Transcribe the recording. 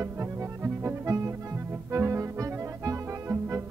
(no speech)